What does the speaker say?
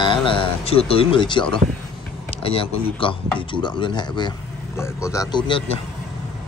Là chưa tới 10 triệu đâu. Anh em có nhu cầu thì chủ động liên hệ với em để có giá tốt nhất nhé.